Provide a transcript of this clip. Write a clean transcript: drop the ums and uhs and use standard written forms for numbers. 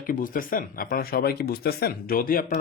কি বুঝতেছেন? আপনারা সবাই কি বুঝতেছেন? যদি আপনারা